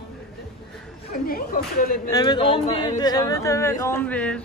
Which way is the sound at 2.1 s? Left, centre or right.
Centre.